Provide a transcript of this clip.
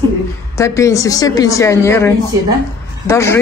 До пенсии, все пенсионеры. Пенсии, да? Дожили.